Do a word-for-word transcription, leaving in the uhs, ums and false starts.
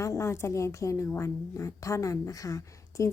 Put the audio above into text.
เราจะเรียนเพียงหนึ่งวันนะเท่านั้นนะคะ